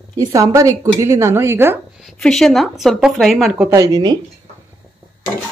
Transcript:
ಈ ಸಾಂಬಾರು ಈಗ ಕುದೀಲಿ. ನಾನು ಈಗ ಫಿಶನ್ನು ಸ್ವಲ್ಪ ಫ್ರೈ ಮಾಡ್ಕೋತಾ ಇದ್ದೀನಿ.